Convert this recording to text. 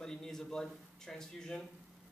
Somebody needs a blood transfusion.